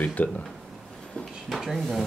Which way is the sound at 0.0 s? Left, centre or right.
Left.